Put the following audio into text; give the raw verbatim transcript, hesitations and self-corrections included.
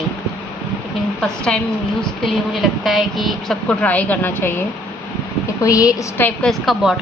लेकिन first time use के लिए मुझे लगता है कि सबको ट्राई करना चाहिए। देखो ये इस टाइप का इसका बॉटल।